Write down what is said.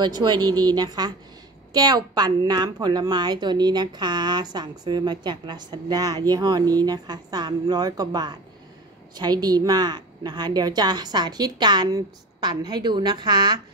ตัวช่วยดีๆนะคะ แก้วปั่นน้ำผลไม้ตัวนี้นะคะ สั่งซื้อมาจาก Lazada ยี่ห้อนี้นะคะ300กว่าบาท ใช้ดีมากนะคะ เดี๋ยวจะสาธิตการปั่นให้ดูนะคะ